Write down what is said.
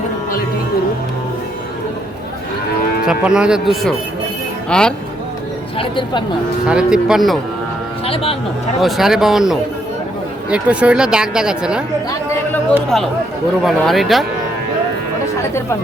Quality গরু। 56,200। আর? 53.5। 53.5। 52.5। ও, 52.5। একটু শরীরে দাগ দাগ আছে না? গরু ভালো। গরু ভালো। আর এটা? ওটা 53.5।